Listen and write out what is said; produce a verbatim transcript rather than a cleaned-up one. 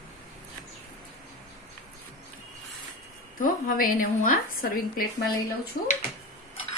તો હવે એને હું આ સર્વિંગ પ્લેટમાં લઈ લઉં છું.